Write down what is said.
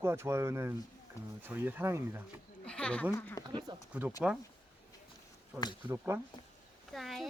구독과 좋아요는 그 저희의 사랑입니다. 여러분 구독과 좋아요, 구독과 좋아요.